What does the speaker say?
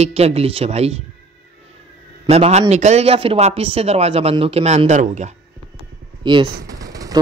क्या ग्लिच है भाई, मैं बाहर निकल गया फिर वापस से दरवाज़ा बंद होके मैं अंदर हो गया। ये तो।